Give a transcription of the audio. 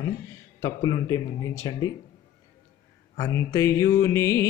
తప్పులుంటే మన్నించండి. అంతయు నీ.